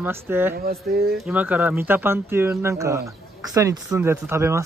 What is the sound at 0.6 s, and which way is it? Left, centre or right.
Speech, right.